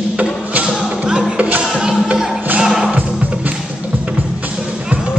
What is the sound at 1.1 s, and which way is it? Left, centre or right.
Music, centre.